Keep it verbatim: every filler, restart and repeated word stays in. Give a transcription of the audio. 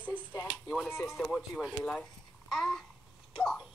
Sister. You want a sister? What do you want, Eli? A boy.